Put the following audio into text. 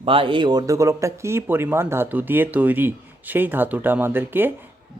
বা এই অর্ধগোলকটা কী পরিমাণ ধাতু দিয়ে তৈরি, সেই ধাতুটা আমাদেরকে।